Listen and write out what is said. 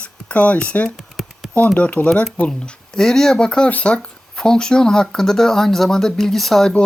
K ise 14 olarak bulunur. Eğriye bakarsak fonksiyon hakkında da aynı zamanda bilgi sahibi.